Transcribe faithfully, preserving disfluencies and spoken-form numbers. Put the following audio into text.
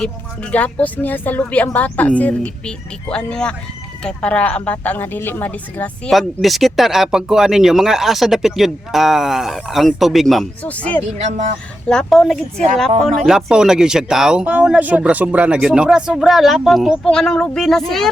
Gigapos niya sa lubi ang bata, sir. Gipi, gikuan niya kay para ang bata nga dili madisgrasya. Pag diskitar ah, pagkuan ninyo mga asa dapit gyud ah, ang tubig, ma'am? So sir, Di na ma lapaw na gid sir, lapaw na gid. Lapaw na gyud siya tao. Lapaw na gyud. Sobra-sobra na gyud, no? Sobra sobra, lapaw tupong anang lubi na, sir.